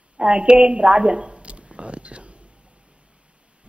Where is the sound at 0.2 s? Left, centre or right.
Right.